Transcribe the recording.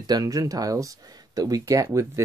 Dungeon tiles that we get with